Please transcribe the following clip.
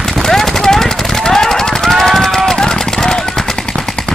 Left, right.